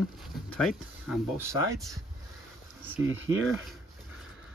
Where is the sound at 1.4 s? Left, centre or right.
Centre.